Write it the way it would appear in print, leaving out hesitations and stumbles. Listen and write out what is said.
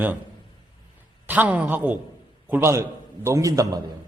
탕 하고 골반을 넘긴단 말이에요.